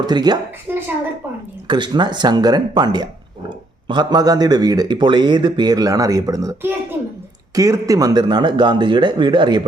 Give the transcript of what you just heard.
ഓർത്തിരിക്കുക, കൃഷ്ണ ശങ്കരൻ പാണ്ഡ്യ. മഹാത്മാഗാന്ധിയുടെ വീട് ഇപ്പോൾ ഏത് പേരിലാണ് അറിയപ്പെടുന്നത്? കീർത്തി മന്ദിർ. കീർത്തി മന്ദിർ എന്നാണ് ഗാന്ധിജിയുടെ വീട് അറിയപ്പെടുന്നത്.